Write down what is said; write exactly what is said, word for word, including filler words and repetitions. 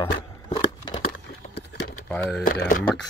Weil der Max